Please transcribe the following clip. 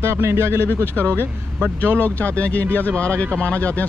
अपने इंडिया के लिए भी कुछ करोगे, बट जो लोग चाहते हैं कि इंडिया से बाहर आके कमाना चाहते हैं।